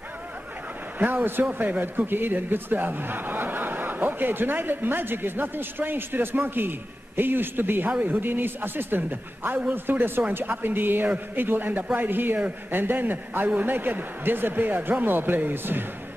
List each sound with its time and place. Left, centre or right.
0.9 s a man's voice: right